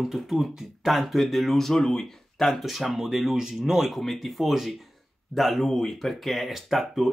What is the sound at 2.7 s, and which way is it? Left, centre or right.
Speech, centre.